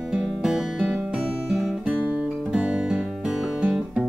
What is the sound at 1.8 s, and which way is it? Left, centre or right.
Music, right.